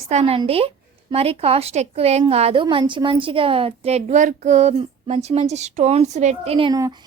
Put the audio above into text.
ఇస్తానండి. మరి కాస్ట్ ఎక్కువేం కాదు. మంచి మంచిగా థ్రెడ్ వర్క్, మంచి మంచి స్టోన్స్ పెట్టి నేను.